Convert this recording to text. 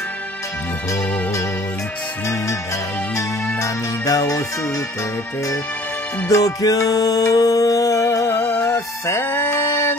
無法一台涙を捨てて度胸。